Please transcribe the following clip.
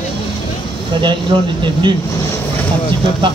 Frédéric Laune était venu un petit peu partout.